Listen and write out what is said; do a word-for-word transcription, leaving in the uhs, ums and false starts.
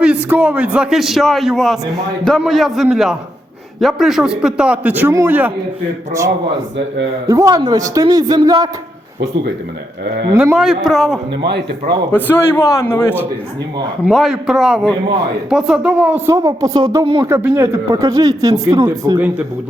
Військовий, захищаю вас. Не маєте Де моя земля? Я прийшов спитати, чому я. Ви не маєте права за- е, Іванович, ти мій земляк? Послухайте мене. Е, Не маю я- права. Не маєте права Ось без Іванович. згоди знімати. Маю право. Не маєте. Посадова особа в посадовому кабінеті. Покажіть інструкцію. Покиньте, покиньте, будь.